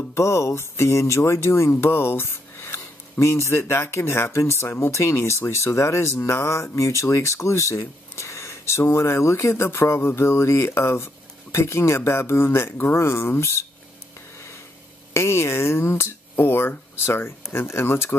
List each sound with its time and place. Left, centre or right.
0.1 s speech: left
15.1 s speech: left
16.3 s speech: left